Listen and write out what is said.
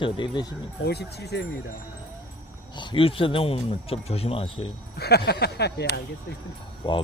어떻게 되십니까? 57세입니다. 60세 넘으면 좀 조심하세요. 예, 알겠습니다. 와.